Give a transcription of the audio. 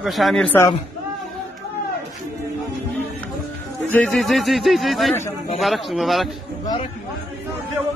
شامیر صاحب۔ جی، جی، جی، مبارک، مبارک۔